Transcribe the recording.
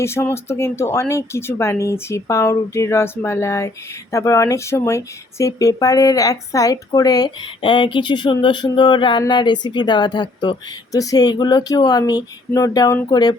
এই সমস্ত কিন্তু অনেক কিছু বানিয়েছি, পাউরুটির রসমালাই। তারপর অনেক সময় সেই পেপারের এক সাইড করে কিছু সুন্দর সুন্দর রান্নার রেসিপি দেওয়া থাকতো, তো সেইগুলোকেও আমি নোট ডাউন করে।